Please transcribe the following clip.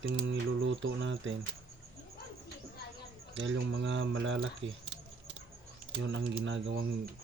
Yung niluluto natin. Dahil yung mga malalaki, yun ang ginagawang.